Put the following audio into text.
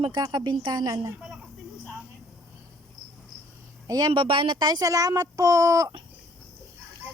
Magkakabintana na. Ayan, baba na tayo. Salamat po.